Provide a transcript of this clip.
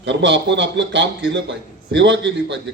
कारण मग आपण आपलं काम केलं पाहिजे, सेवा केली पाहिजे.